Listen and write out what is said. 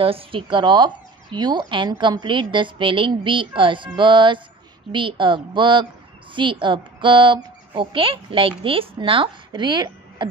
The sticker of U and complete the spelling. B S bus, B up buck, C up cup. Okay, like this. Now read.